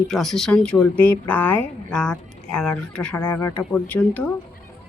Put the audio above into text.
এই প্রসেশন চলবে প্রায় রাত 11টা 11:30 পর্যন্ত।